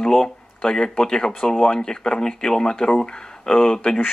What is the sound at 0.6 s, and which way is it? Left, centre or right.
Speech, left.